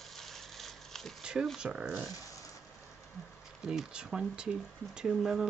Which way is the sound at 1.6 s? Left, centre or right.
Centre.